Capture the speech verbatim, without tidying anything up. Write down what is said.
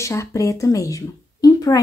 Deixar preto mesmo. Em